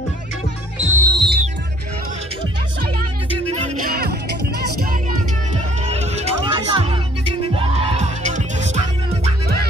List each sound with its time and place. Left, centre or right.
0.7 s music: centre
3.5 s music: right
5.9 s music: centre